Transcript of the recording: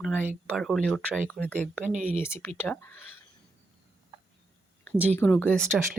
আপনারা একবার হলেও ট্রাই করে দেখবেন এই রেসিপিটা। যে কোনো গেস্ট আসলে।